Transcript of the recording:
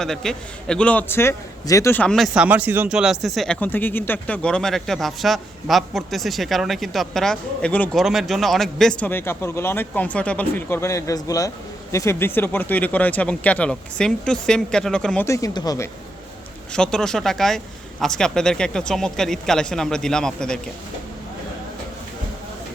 আপনাদেরকে। এগুলো হচ্ছে যেহেতু সামনে সামার সিজন চলে আসতেছে, এখন থেকে কিন্তু একটা গরমের একটা ভাব পড়তেছে, সে কারণে কিন্তু আপনারা এগুলো গরমের জন্য অনেক বেস্ট হবে। এই কাপড়গুলো অনেক কমফোর্টেবল ফিল করবেন এই ড্রেসগুলো, যে ফেব্রিক্সের উপরে তৈরি করা হয়েছে এবং catalogue same to same ক্যাটালগের মতোই কিন্তু হবে। 1700 টাকায় আজকে আপনাদেরকে একটা চমৎকার ঈদ কালেকশন আমরা দিলাম আপনাদেরকে।